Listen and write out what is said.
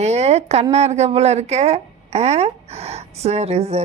கண்ணா இருக்க போல இருக்கே. ஆ, சரி சரி.